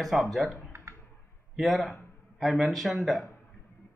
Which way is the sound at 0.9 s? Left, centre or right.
Right.